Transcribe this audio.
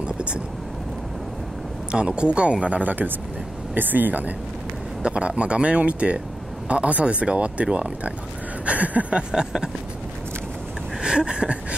な別に。効果音が鳴るだけですもんね。SE がね。だから、まあ、画面を見て、あ、朝ですが終わってるわ、みたいな。